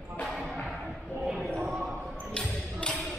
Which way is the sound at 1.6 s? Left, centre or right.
Centre.